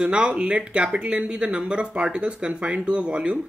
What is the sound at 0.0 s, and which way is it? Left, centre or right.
Speech, centre.